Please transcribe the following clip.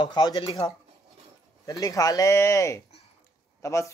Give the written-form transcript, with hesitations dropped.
खाओ जल्दी खाओ, जल्दी खा ले। तब।